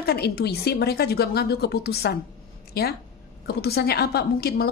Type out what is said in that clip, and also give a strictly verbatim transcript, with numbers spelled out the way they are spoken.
Intuisi, mereka juga mengambil keputusan, ya. Keputusannya apa? Mungkin.